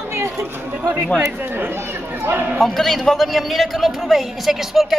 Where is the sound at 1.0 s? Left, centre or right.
Centre.